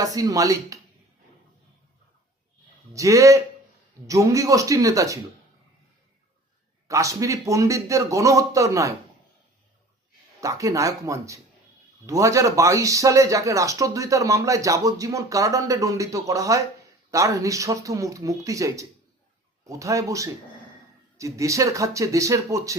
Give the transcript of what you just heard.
ইয়াসিন মালিক, যে জঙ্গি গোষ্ঠীর নেতা ছিল, কাশ্মীরি পণ্ডিতদের গণহত্যার নায়ক, তাকে নায়ক মানছে। 2022 সালে যাকে রাষ্ট্রদ্রোহিতার মামলায় যাবজ্জীবন কারাদণ্ডে দণ্ডিত করা হয়, তার নিঃশর্ত মুক্তি চাইছে। কোথায় বসে যে দেশের খাচ্ছে, দেশের পড়ছে।